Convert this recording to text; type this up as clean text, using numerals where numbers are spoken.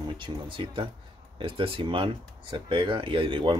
Muy chingoncita. Este es imán, se pega y de igual.